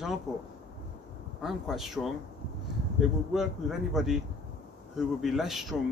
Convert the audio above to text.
Example, I'm quite strong. It would work with anybody who would be less strong.